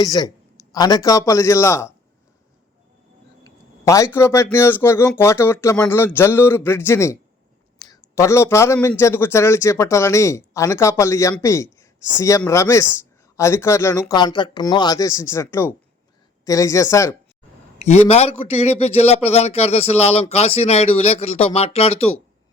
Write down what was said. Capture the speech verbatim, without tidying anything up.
వైజాగ్ అనకాపల్లి జిల్లా పాయకరావుపేట నియోజకవర్గం కోటవురట్ల మండలం జల్లూరు బ్రిడ్జిని త్వరలో ప్రారంభించేందుకు చర్యలు చేపట్టాలని అనకాపల్లి ఎంపీ సీఎం రమేష్ అధికారులను, కాంట్రాక్టర్ను ఆదేశించినట్లు తెలియజేశారు. ఈ మేరకు టీడీపీ జిల్లా ప్రధాన కార్యదర్శి లాలం కాశీనాయుడు విలేకరులతో మాట్లాడుతూ.